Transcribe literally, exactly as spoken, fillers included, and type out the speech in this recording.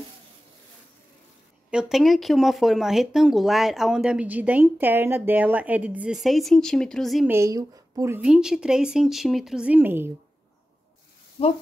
Eu tenho aqui uma forma retangular, onde a medida interna dela é de dezesseis centímetros e meio por vinte e três centímetros e meio. Vou